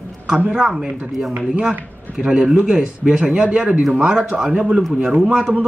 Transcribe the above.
Kameramen tadi yang malingnya. Kita lihat dulu guys. Biasanya dia ada di Indomaret soalnya belum punya rumah teman-teman.